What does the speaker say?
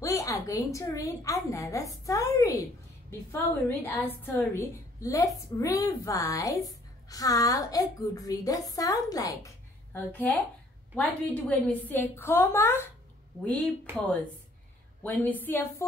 We are going to read another story. Before we read our story, let's revise how a good reader sounds like. Okay? What do we do when we see a comma? We pause. When we see a full